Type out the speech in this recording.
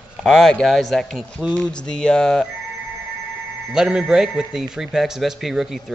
All right, guys, that concludes the Letterman break with the free packs of SP Rookie 3.